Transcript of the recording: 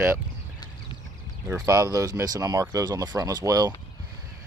There are 5 of those missing. I marked those on the front as well.